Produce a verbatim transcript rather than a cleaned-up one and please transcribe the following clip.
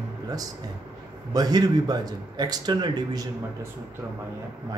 Plus n. બહિર્વિભાજન, external division માટે સૂત્ર.